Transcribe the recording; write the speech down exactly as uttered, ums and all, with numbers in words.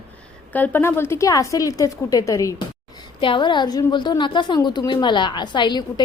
कल्पना बोलते की असेल इथेच कुठेतरी. त्यावर अर्जुन बोलतो, नका सांगू तुम्ही मला सायली कुठे.